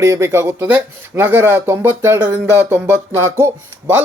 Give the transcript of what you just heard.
ಪಡೆಯಬೇಕಾಗುತ್ತದೆ. ನಗರ 92ರಿಂದ 94.